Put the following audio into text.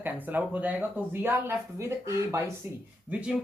Cancel out हो जाएगा, तो we are left with a by c, which.